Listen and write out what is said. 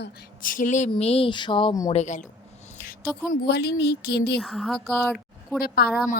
ছেলে মেয়ে সব মরে গেল। তখন গোয়ালিনী কেঁদে হাহাকার করে পাড়া।